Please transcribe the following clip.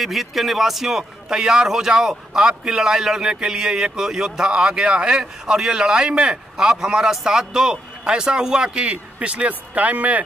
पीलीभीत के निवासियों तैयार हो जाओ, आपकी लड़ाई लड़ने के लिए एक योद्धा आ गया है और ये लड़ाई में आप हमारा साथ दो। ऐसा हुआ कि पिछले टाइम में।